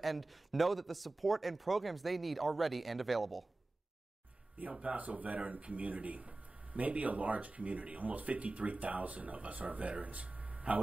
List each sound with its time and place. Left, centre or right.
0.0 s speech: centre
4.8 s speech: right
5.6 s speech: right
6.7 s speech: right